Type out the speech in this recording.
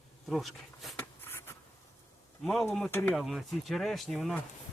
Трошки. Мало матеріалу на цій черешні, вона.